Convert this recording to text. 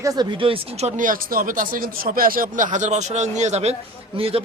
ঠিক আছে, video screenshot নিয়ে আসতে হবে। তাছাড়া কিন্তু শপে আসে আপনি 1000-1200 টাকা নিয়ে যাবেন, নিয়ে।